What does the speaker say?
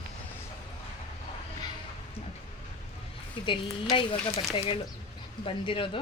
ಇದೆಲ್ಲ ಇವಾಗ ಬಟ್ಟೆಗಳು ಬಂದಿರೋದು.